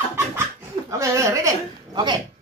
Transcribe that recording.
Okay, ready. Okay.